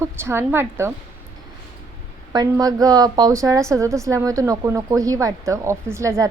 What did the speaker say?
खूप छान वाटतं. पण मग पावसाळा सतत असल्यामुळे तो नको नकोही वाटतं. ऑफिसला.